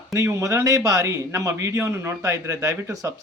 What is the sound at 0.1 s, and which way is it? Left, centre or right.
Speech, right.